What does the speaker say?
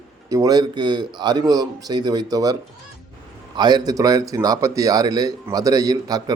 இவ்வுலகிற்கு அறிமுகம் செய்து வைத்தவர். 1946இலே மதுரையில் டாக்டர்.